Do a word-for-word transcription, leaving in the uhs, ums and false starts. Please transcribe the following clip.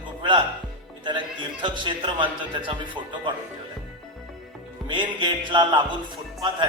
खूप वेळा मी त्याला एक तीर्थक्षेत्र मानतो, त्याचा मी फोटो काढून ठेवलाय. मेन गेटला लागून फुटपाथ आहे.